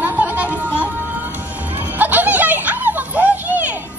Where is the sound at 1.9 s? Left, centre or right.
Right.